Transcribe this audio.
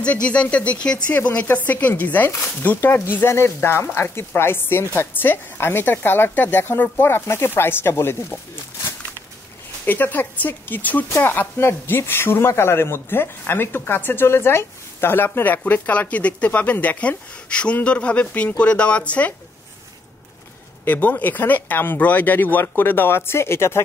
যে ডিজাইনটা দেখিয়েছি এবং এটা সেকেন্ড ডিজাইন, দুটা ডিজাইনের দাম আর কি প্রাইস সেম থাকছে। আমি এটার কালারটা দেখানোর পর আপনাকে প্রাইসটা বলে দেব। এটা থাকছে কিছুটা আপনার ডিপ সুরমা কালারের মধ্যে। আমি একটু কাছে চলে যাই, তাহলে আপনার অ্যাকুরেট কালারটি দেখতে পাবেন। দেখেন সুন্দরভাবে প্রিন্ট করে দেওয়া আছে এবং এখানে এমব্রয়ডারি ওয়ার্ক করে দেওয়া আছে। এটা।